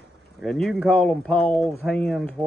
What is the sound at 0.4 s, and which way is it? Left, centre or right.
Speech, centre.